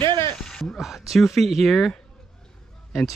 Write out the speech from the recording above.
Did it! 2 feet here and